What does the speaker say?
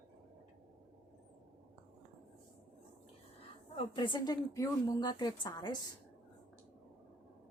Presenting pure Munga crepe sarees.